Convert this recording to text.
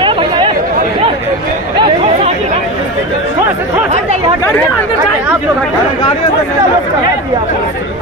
गाड़ी अंदर।